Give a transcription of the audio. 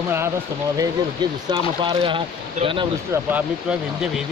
రుగ్యజుస్సామపారయः జనవృష్టిరపామిత్వ Vindhya.